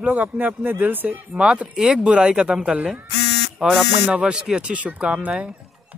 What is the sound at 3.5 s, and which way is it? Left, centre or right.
Speech, centre.